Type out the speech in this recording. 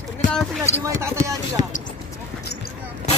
Pag nanalo sila, di maitataya nila.